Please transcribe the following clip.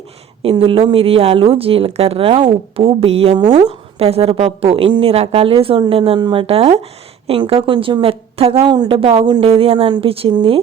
ఇందులో మిరియాలు, జీలకర్ర, ఉప్పు, బియ్యము, పెసరపప్పు ఇన్ని రకాలు వేసి వండాను అనమాట. ఇంకా కొంచెం మెత్తగా ఉంటే బాగుండేది అని అనిపించింది.